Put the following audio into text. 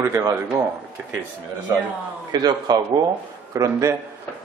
돼가지고 이렇게 돼 있습니다. 그래서 아주 쾌적하고 그런데.